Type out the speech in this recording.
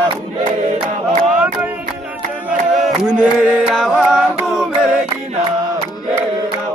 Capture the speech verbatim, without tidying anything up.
Unherera wangu. Unerera wangu Meregina.